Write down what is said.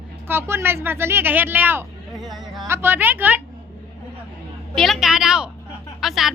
ขอบคุณไมพัสลีกับเฮ็ดแล้ว เอาเปิดเพลงขึ้น ตีลังกาเดา เอาศาสตร์